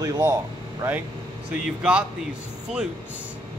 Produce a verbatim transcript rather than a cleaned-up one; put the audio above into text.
Long, right? So you've got these flutes.